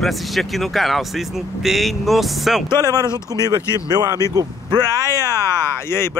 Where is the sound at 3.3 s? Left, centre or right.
Right.